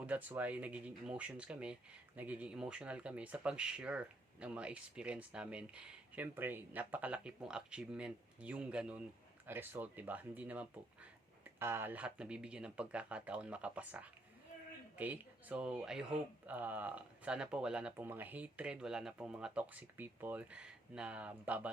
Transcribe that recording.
That's why nagiging emotional kami sa pag-share ng mga experience namin. Siyempre, napakalaki pong achievement yung ganun result, diba? Hindi naman po lahat nabibigyan ng pagkakataon makapasa. Okay? So, I hope, sana po wala na pong mga hatred, wala na pong mga toxic people na babal.